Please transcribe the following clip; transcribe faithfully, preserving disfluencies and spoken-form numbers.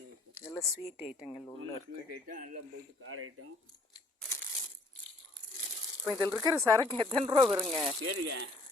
இதெல்லாம் ஸ்வீட் ஐட்டங்கள் உள்ள இருக்கு. ஸ்வீட் ஐட்டம் எல்லாம் போயிட்டு கார ஐட்டம். இப்போ இதில் இருக்கிற சரக்கு எத்தனை ரூபா வருங்க? சரிங்க.